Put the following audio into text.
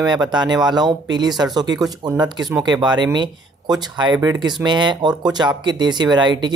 मैं बताने वाला हूँ पीली सरसों की कुछ उन्नत किस्मों के बारे में। कुछ हाइब्रिड किस्में हैं और कुछ आपकी देसी वैरायटी की।